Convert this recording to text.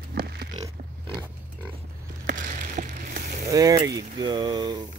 There you go.